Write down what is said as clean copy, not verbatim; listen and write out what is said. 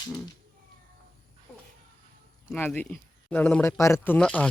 മതി. ഇതാണ് നമ്മുടെ പരത്തുന്ന ആൾ.